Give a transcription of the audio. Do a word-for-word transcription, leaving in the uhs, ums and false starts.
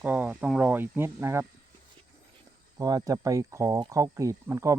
ก็ต้องรออีกนิดนะครับ เพราะว่าจะไปขอเขากรีดมันก็